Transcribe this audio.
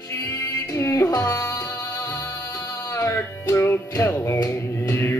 Cheating heart will tell on you.